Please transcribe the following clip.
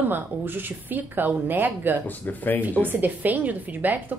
Ou justifica, ou nega, ou se defende. Ou se defende do feedback. Então,